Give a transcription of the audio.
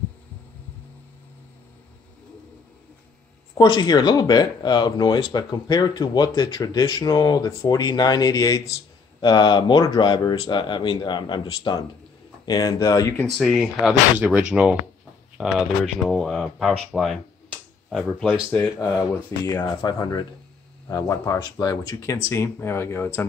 Of course, you hear a little bit of noise, but compared to what the traditional, the 4988's motor drivers, I mean, I'm just stunned. And you can see this is the original power supply. I've replaced it with the 500 watt power supply, which you can't see. There we go. It's under.